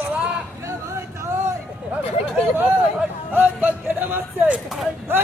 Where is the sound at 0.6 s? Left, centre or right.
Right.